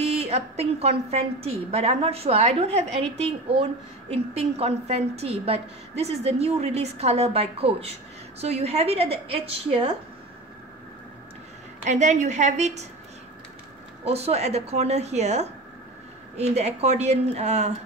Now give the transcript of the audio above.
A pink confetti, but I'm not sure. I don't have anything on in pink confetti, but this is the new release color by Coach. So you have it at the edge here, and then you have it also at the corner here in the accordion.